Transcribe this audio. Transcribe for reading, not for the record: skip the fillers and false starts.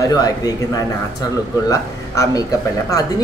എല്ലാവരും ആഗ്രഹിക്കുന്ന ആ നാച്ചുറൽ ലുക്കുള്ള ആ മേക്കപ്പ് അല്ലേ. അപ്പോൾ അതിന്